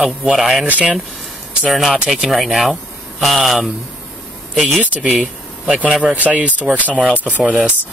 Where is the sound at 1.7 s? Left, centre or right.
Centre.